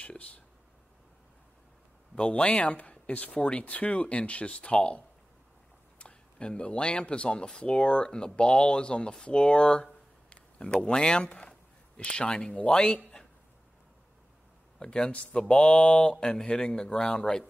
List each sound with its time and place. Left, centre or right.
0.0 s a sound: left
2.1 s speech: left
14.8 s speech: left